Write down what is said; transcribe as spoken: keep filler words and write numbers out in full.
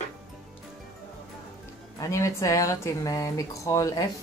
אני מציירת עם מכחול.